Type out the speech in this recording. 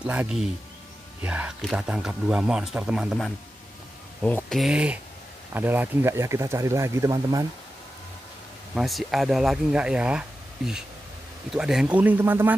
Lagi. Ya, kita tangkap dua monster teman-teman. Oke, ada lagi nggak ya? Kita cari lagi teman-teman. Masih ada lagi nggak ya? Ih, itu ada yang kuning teman-teman.